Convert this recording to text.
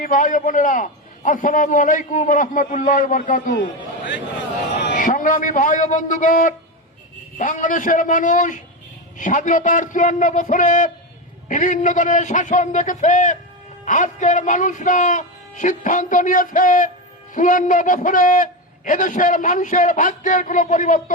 ভাই ও বোনেরা, আসসালামু আলাইকুম রহমতুল্লাহ বরকাতু। সংগ্রামী ভাই ও বন্ধুগণ, বাংলাদেশের মানুষ স্বাধীনতার 54 বছরে বিভিন্ন দলের শাসন দেখেছে। আজকের মানুষরা সিদ্ধান্ত নিয়েছে 54 বছরে এদেশের মানুষের ভাগ্যের কোনো পরিবর্তন।